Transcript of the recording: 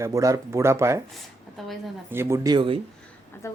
बुढ़ापा है. आता वय झाला. ये बुढ़ी हो गई. आता.